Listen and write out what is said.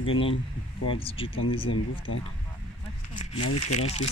Będą płat zgrzytanie zębów, tak? No ale teraz jest.